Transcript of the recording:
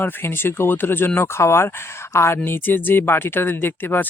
Fancy কবুতরের জন্য খাবার। আর নিচের যে বাটিটাতে দেখতে পাচ্ছ।